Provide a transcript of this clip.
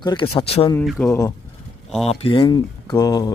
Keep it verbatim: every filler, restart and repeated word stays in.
그렇게 사천 그 어, 비행 그.